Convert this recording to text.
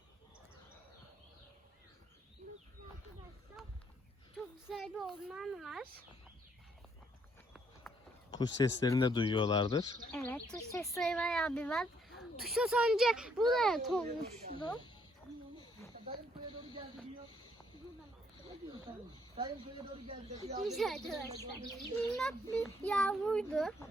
Arkadaşlar, çok güzel bir orman var. Kuş seslerini de duyuyorlardır. Evet, kuş sesleri bayağı bir var. Tuş az önce buraya konmuştu. Gitmiş arkadaşlar. Minnak bir yavruydu.